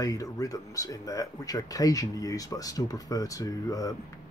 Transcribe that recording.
Rhythms in there, which I occasionally use, but I still prefer to